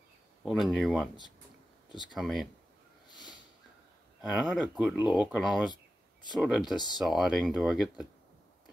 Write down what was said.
A lot of new ones just come in. And I had a good look, and I was sort of deciding, do I get the